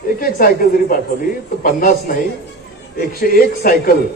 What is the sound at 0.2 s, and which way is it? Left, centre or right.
Speech, left.